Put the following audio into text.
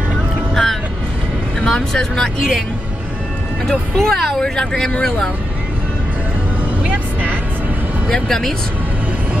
My mom says we're not eating until 4 hours after Amarillo. We have snacks. We have gummies.